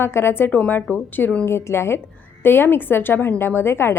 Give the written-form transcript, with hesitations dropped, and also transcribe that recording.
आकाराचे टोमॅटो चिरून घेतले आहेत, ते या मिक्सरच्या भांड्यामध्ये काढा.